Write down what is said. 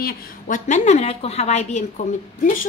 وأتمنى من عندكم حبايبي انكم تنشروا.